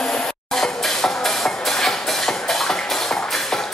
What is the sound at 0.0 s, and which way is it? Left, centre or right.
Music, centre.